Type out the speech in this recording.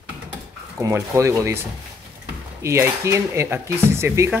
Como el código dice. Y aquí si se fija,